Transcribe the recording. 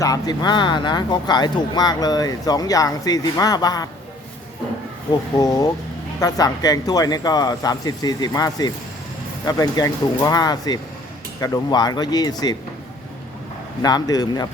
35นะเขาขายถูกมากเลยสองอย่าง 45 บาท โอ้โห ถ้าสั่งแกงถ้วยนี่ก็ 30 40 50 ถ้าเป็นแกงถุงก็ 50ขนมหวานก็ 20 น้ำดื่มเนี่ย